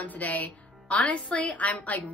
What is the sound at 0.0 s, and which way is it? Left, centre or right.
Speech, left.